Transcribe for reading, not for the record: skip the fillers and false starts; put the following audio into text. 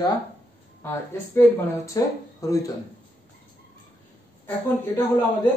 আর স্পেড মানে হচ্ছে রুইতন। এখন এটা হলো আমাদের।